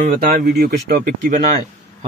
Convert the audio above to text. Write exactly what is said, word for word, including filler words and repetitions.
बताएं वीडियो किस टॉपिक की बनाएं।